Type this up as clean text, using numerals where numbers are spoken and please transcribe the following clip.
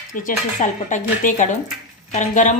याची अशी सालपटा घेते काढून, कारण गरम.